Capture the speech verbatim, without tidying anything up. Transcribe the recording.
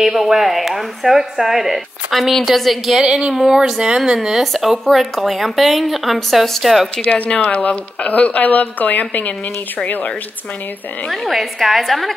Away. I'm so excited. I mean, does it get any more zen than this? Oprah glamping? I'm so stoked. You guys know I love I love glamping in mini trailers. It's my new thing. Well, anyways, guys, I'm gonna